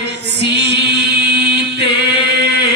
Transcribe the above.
सीते।